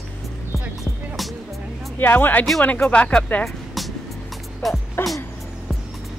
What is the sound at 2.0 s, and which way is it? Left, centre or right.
Speech, left.